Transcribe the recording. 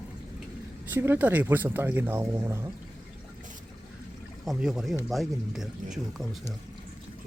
11월 달에 벌써 딸기 나오나? 한번 이거 봐라. 이건 많이 있는데 쭉 가보세요.